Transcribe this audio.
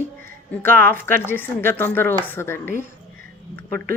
ఇంకా half cut చేసి ఇంకా తొందరగా వస్తుందండి పొట్టు.